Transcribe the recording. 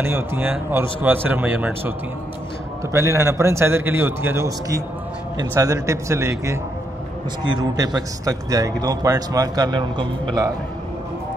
होती हैं और उसके बाद सिर्फ मेजरमेंट्स होती हैं। तो पहली लाइन अपर इंसाइज़र के लिए होती है जो उसकी इंसाइज़र टिप से लेके उसकी रूट एपेक्स तक जाएगी। दो पॉइंट्स मार्क कर लें और उनको मिला लें।